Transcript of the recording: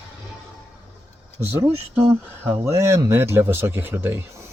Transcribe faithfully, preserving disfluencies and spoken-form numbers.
Зручно, але не для високих людей.